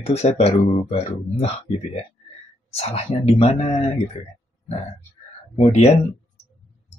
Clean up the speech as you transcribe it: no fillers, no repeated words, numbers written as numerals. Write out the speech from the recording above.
Itu saya baru baru ngeh gitu ya. Salahnya di mana gitu. Nah, kemudian.